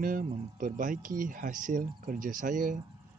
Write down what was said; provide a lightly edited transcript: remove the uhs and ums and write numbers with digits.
Memperbaiki hasil kerja saya.